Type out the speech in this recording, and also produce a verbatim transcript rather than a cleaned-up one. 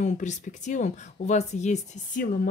Перспективам. У вас есть сила.